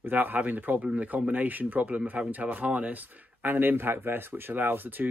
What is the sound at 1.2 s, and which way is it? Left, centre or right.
Speech, right.